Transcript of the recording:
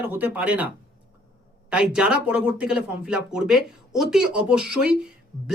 হতে পারে না। তাই যারা পরবর্তীকালে form fill up করবে, অতি অবশ্যই।